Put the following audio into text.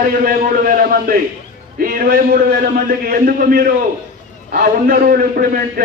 23,000 మంది. ఈ 23,000 మందికి ఎందుకు మీరు ఆ ఉన్న రూల్ ఇంప్లిమెంట్?